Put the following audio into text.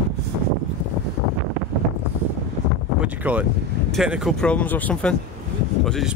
What do you call it? Technical problems or something? Or is it just